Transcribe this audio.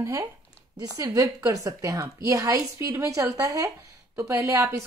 है जिससे व्हिप कर सकते हैं आप। ये हाई स्पीड में चलता है, तो पहले आप इसको